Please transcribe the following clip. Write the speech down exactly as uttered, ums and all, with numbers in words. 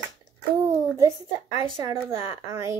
Ooh, this is the eyeshadow that I